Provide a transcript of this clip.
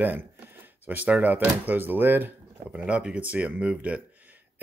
In. So I started out there and closed the lid, open it up, you can see it moved it.